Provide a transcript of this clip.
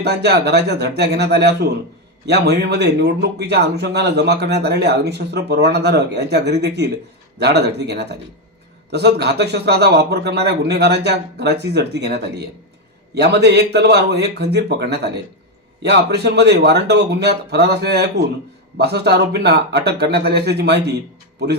संशयितांच्या घराच्या झडत्या घेण्यात आल्या असून या मोहिमेमध्ये निवडणुकीच्या अनुषंगानं जमा करण्यात आलेले अग्निशस्त्र परवानाधारक यांच्या घरी देखील झाडाझडती घेण्यात आली. तसंच घातक शस्त्राचा वापर करणाऱ्या गुन्हेगारांच्या घराची झडती घेण्यात आली आहे. यामध्ये एक तलवार व एक खंजीर पकडण्यात आले. या ऑपरेशनमध्ये वॉरंट व गुन्ह्यात फरार असलेल्या एकूण 62 आरोपींना अटक करण्यात आली असल्याची माहिती पोलीस.